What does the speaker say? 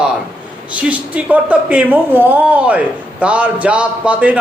সৃষ্টিকর্তা প্রেমময়, তার জাত পাতে।